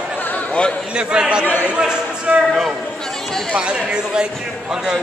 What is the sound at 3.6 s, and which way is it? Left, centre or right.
Speech, centre.